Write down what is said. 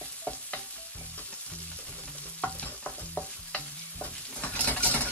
(no speech)